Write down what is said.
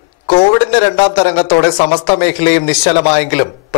കോവിഡിന്റെ രണ്ടാം തരംഗത്തോടെ സമസ്ത മേഖലയും നിശ്ചലമായെങ്കിലും.